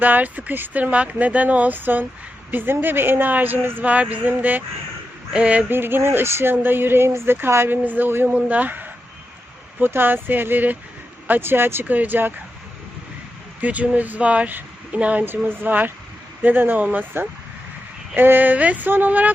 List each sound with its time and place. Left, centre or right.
0.0 s a woman's voice: right
3.8 s speech: right
5.3 s speech: right
5.6 s a woman's voice: right
6.5 s a woman's voice: right
7.9 s a woman's voice: right
8.3 s a woman's voice: right
11.9 s speech: right
13.6 s speech: right
15.2 s speech: right
18.1 s speech: right